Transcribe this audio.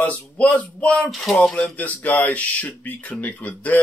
Was one problem, this guy should be connected with this.